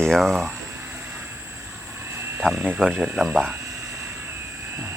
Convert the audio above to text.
ทำนี่ก็จะลำบาก